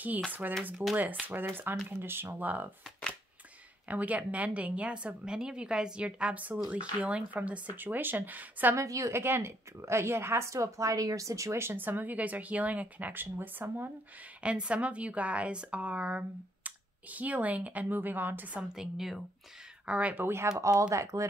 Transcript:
Peace, where there's bliss, where there's unconditional love. And we get mending. Yeah, so many of you guys, you're absolutely healing from the situation. Some of you, again, it has to apply to your situation. Some of you guys are healing a connection with someone. And some of you guys are healing and moving on to something new. All right, but we have all that glitter.